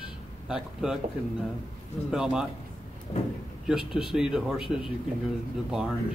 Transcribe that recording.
Aqueduct and Belmont, just to see the horses. You can go to the barns.